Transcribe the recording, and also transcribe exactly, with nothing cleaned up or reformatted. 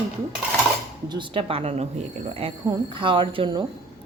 কিন্তু জুসটা বানানো হয়ে গেল। এখন খাওয়ার জন্য।